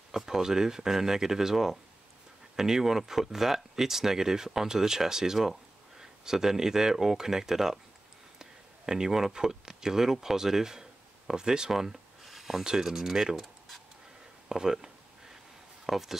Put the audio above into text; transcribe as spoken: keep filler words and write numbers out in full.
A positive and a negative as well. And you want to put that, its negative, onto the chassis as well. So then they're all connected up. And you want to put your little positive of this one onto the middle of it, of the